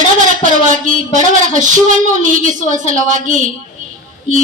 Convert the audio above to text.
ಬಡವರ ಪರವಾಗಿ, ಬಡವರ ಹಸಿವನ್ನು ನೀಗಿಸುವ ಸಲುವಾಗಿ ಈ.